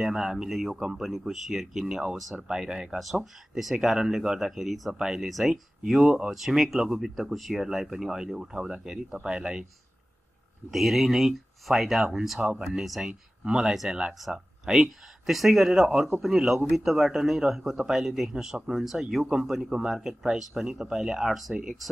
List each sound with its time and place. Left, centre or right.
0.0 s speech: centre
10.7 s speech: centre
13.1 s speech: centre
14.2 s speech: centre